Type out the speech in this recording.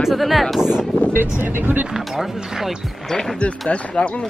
To the next. Ours was just like both of this. That one was.